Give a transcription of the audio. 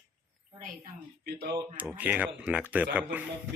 บ่ได้ตั้ง พี่เต้า โอเคครับ หนักเติบครับ สั่งเพิ่นมา